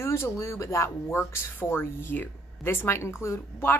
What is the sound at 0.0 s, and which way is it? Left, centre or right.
Speech, left.